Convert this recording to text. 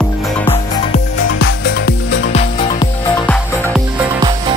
(no speech)